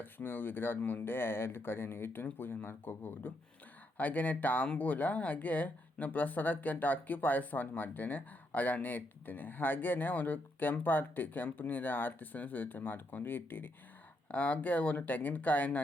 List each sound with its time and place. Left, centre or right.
0.0 s speech: left